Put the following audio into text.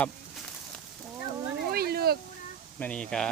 โอ้ย เลิก มื้อนี้ก็